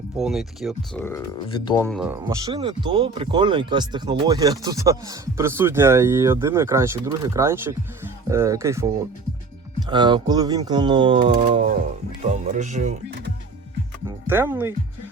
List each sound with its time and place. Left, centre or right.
0.2 s speech: centre
2.2 s speech: centre
14.3 s speech: centre